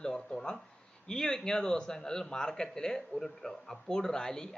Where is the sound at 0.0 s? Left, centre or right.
Centre.